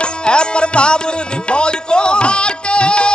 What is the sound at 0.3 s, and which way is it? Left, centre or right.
Music, left.